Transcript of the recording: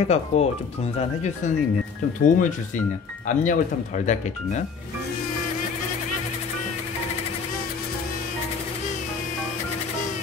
해갖고 좀 분산해 줄 수는 있는, 좀 도움을 줄 수 있는, 압력을 좀 덜 받게 해주는.